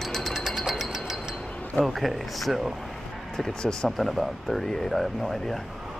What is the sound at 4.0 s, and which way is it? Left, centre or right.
Speech, centre.